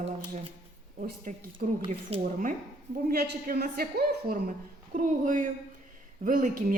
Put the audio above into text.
Вже ось такі круглі форми, бо м'ячики у нас якої форми? Круглої. Великі.